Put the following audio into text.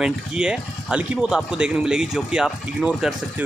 की है, हल्की बहुत आपको देखने को मिलेगी, जो कि आप इग्नोर कर सकते हो।